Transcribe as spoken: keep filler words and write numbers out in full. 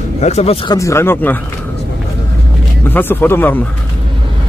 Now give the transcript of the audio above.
Er hat gesagt, was kann sich reinhocken. Dann kannst du Foto machen.